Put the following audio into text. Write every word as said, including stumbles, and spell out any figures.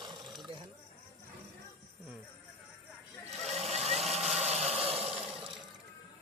দেখেন। হুম।